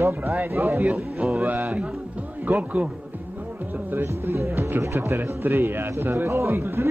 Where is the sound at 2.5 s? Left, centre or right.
Right.